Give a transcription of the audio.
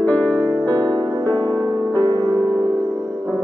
(no speech)